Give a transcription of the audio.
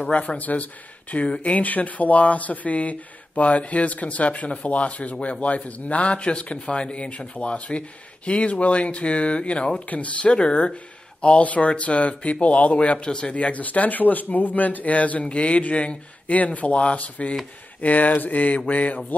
References to ancient philosophy, but his conception of philosophy as a way of life is not just confined to ancient philosophy. He's willing to, consider all sorts of people, all the way up to, say, the existentialist movement as engaging in philosophy as a way of